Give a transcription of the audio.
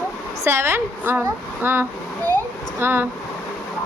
7.